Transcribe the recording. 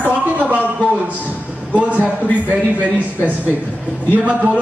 Talking about goals, goals have to be very very specific. ये मत बोलो।